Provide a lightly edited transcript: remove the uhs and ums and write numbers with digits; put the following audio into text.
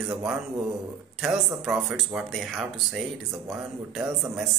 Is the one who tells the prophets what they have to say. It is the one who tells the message.